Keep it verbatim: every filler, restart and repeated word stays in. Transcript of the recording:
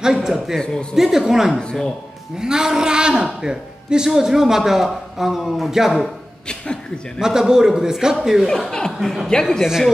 入っちゃって出てこないんだよね。ならーなって。で庄司のまたあのー、ギャグ。ギャグじゃない。また暴力ですかっていう。ギャグじゃない。